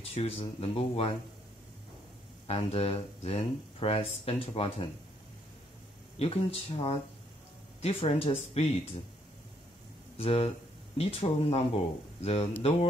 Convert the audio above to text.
Choose number 1 and then press enter button. You can charge different speed. The little number, the lower.